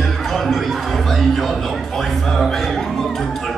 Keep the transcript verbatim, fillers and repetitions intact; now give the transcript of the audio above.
Älskar nöjd och jag lång.